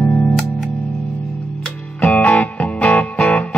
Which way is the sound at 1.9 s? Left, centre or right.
Left.